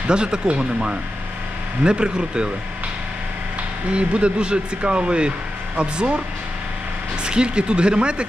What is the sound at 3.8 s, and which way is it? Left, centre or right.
Speech, right.